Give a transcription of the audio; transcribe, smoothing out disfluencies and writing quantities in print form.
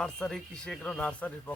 Nursery কৃষি agro নার্সারির।